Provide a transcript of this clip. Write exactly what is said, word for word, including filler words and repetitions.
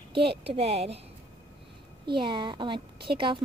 Get to bed. Yeah, I'm gonna take off.